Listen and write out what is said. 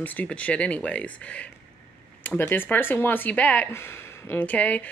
stupid shit anyways. But this person wants you back, okay?